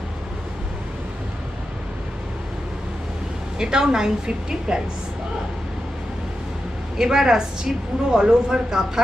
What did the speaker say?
এটাও 950 প্রাইস। এবার আসছি পুরো অল ওভার কাঁথা।